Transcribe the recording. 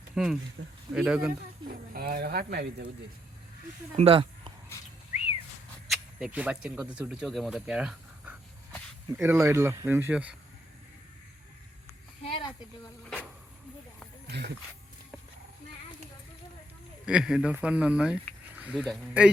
এটা কিন্তু হাক নাই ভিতরে বুঝছি। কোনটা? দেখতে পাচ্ছেন কত ছোট চোখের মতো পেয়ারা। এটা লো, এটা লো, বেশি আছে। হ্যাঁ, রাতে ভালো। এটা ফান্না নাই। দুইটা। এই।